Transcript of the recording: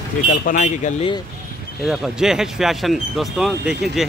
ये कल्पना की गली, ये देखो JH fashion दोस्तों, देखिए।